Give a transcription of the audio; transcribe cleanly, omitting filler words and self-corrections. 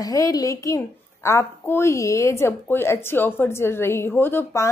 है, लेकिन आपको ये जब कोई अच्छी ऑफर चल रही हो तो